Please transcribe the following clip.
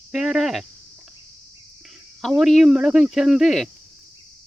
வேறு அவுரியும் மிளகும் சேர்ந்து.